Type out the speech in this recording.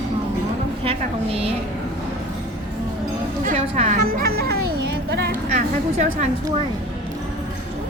อ๋อต้องแคะจากตรงนี้ ผู้เชี่ยวชาญ ทำอย่างเงี้ยก็ได้ อ่ะให้ผู้เชี่ยวชาญช่วย